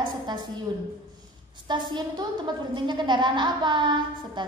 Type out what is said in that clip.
Stasiun. Stasiun itu tempat berhentinya kendaraan apa?